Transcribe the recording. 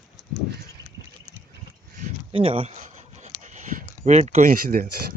Yun nga, weird coincidence.